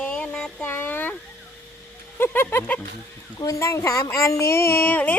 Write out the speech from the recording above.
นะจ๊ะ คุณตั้งสามอันแล้ว